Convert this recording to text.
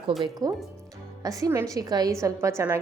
ಹಾಕೋಬೇಕು. ಹಸಿಮೆಣ್ಸಿಕಾಯಿ ಸ್ವಲ್ಪ ಚೆನ್ನಾಗಿ.